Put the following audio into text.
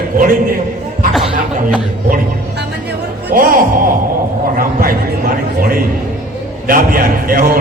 ઘોડીને ફાંકા મારતા હોય ઘોડી. ઓહો હો હો, રામભાઈ, તું મારી ઘોડી ડાબિયા કેહો.